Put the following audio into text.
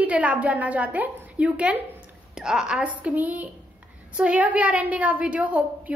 Detail आप जानना चाहते हैं, you can ask me. So here we are ending our video. Hope you